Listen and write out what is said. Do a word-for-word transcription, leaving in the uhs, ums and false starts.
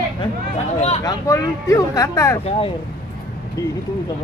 Gampang lu tiup ke atas. Pakai air. Di itu sama.